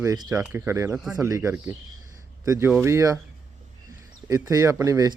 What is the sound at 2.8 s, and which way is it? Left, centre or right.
Speech, right.